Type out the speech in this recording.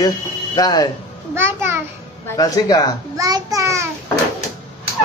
का है? बाटा। काची का? बाटा।